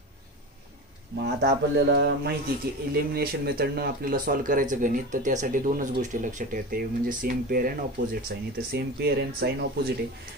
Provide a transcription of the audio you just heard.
मग आता आपल्याला माहिती की एलिमिनेशन मेथडनं आपल्याला सॉल्व्ह करायचं गणित, तर त्यासाठी दोनच गोष्टी लक्षात ठेवते, म्हणजे same pair and opposite sign. इथं same pair and sign opposite आहे.